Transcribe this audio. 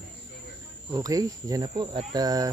Okay, dyan na po. At